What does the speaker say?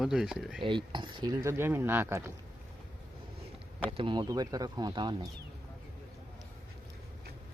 মধু হয়েছে রে। এই সিল যদি আমি না কাটি, এতে মধু বের করার ক্ষমতা আমার নেই।